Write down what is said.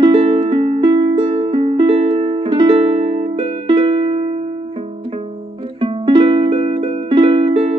(no speech)